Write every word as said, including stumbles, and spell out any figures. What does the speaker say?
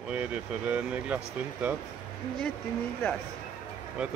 Vad är det för en glass du hittat? Jätteny glass. Vad heter